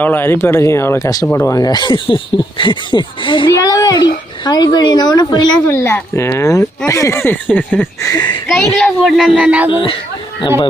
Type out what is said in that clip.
எவ்வளோ அரிப்பு எடுக்கும், எவ்வளோ கஷ்டப்படுவாங்க. ரியலாகவே அரிப்படி, நான் ஒன்றும் பொய்லாம் சொல்ல. ஆ? கை கிளாஸ் போட்டு. அப்போ.